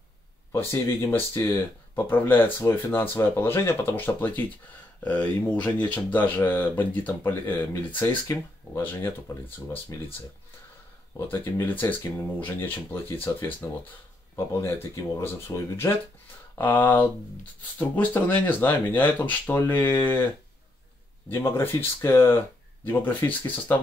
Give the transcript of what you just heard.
По всей видимости, поправляет свое финансовое положение, потому что платить ему уже нечем даже бандитам милицейским. У вас же нету полиции, у вас милиция. Вот этим милицейским ему уже нечем платить, соответственно, вот пополняет таким образом свой бюджет. А с другой стороны, я не знаю, меняет он что ли демографический состав.